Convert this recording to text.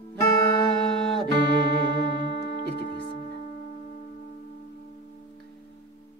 라, 레 이렇게 되겠습니다.